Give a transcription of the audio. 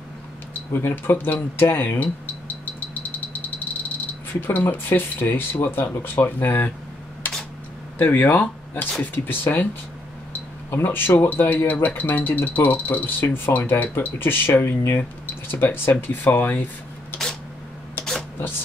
We're going to put them down. If we put them at 50, see what that looks like now. There we are, that's 50%. I'm not sure what they recommend in the book, but we'll soon find out. But we're just showing you, that's about 75. That's